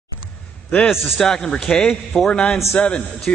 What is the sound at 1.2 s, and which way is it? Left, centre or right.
A man's voice, centre.